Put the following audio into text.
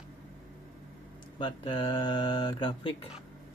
But the graphic.